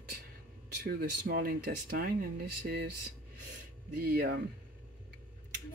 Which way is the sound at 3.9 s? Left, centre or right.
Right.